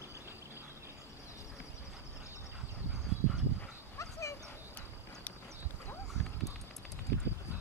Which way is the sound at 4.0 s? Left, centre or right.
Left.